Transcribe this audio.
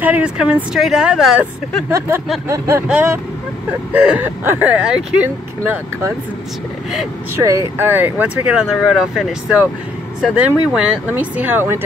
Thought he was coming straight at us. All right, I cannot concentrate. All right, once we get on the road, I'll finish. So then we went, let me see how it went.